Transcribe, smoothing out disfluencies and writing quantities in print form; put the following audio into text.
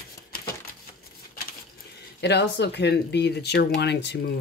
It also can be that you're wanting to move